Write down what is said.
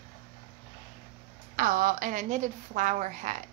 Oh, and a knitted flower hat.